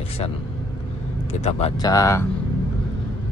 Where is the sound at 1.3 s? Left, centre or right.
Centre.